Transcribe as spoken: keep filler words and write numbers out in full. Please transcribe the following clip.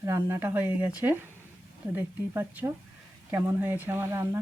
রান্নাটা হয়ে গেছে, তো দেখতেই পাচ্ছ কেমন হয়েছে আমার রান্না।